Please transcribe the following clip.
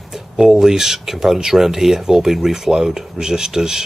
All these components around here have all been reflowed, resistors,